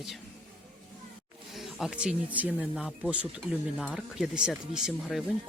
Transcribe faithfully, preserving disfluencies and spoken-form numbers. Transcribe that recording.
Акційні ціни на посуд Люмінарк п'ятдесят вісім гривень.